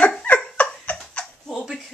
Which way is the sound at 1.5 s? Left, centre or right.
Centre.